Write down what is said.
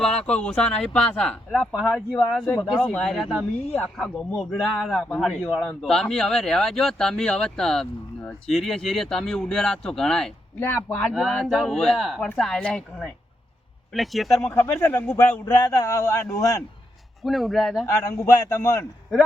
વાળા કોઈ ઓછા નહીં પાછા. એટલે પહાડજી વાળા તો એક દાડો માર્યા તા મી, આખા ગામમાં ઉડડાયા હતા પહાડજી વાળાને તો. તમે હવે રહેવા જો, તમે હવે શેરીએ શેરીએ તમે ઉડેલા જ છો ઘણાય. એટલે આ પહાડ જવાના તો ઓવે. પરસા આયલા હે ઘણાય. એટલે ખેતરમાં ખબર છે રંગુભાઈ ઉડરાયા હતા આ ડોહાન. કોને ઉડરાયા હતા? આ રંગુભાઈ તમન.